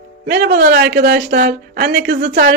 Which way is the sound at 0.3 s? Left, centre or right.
Right.